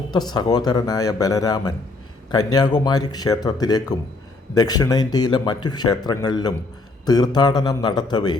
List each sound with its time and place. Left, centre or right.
0.1 s speech: centre